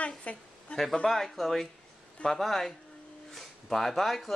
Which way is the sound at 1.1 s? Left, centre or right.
Centre.